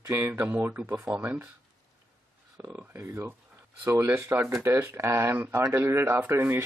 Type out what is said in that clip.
Change the mode to performance. So here we go. So let's start the test, and I want to tell you that after initial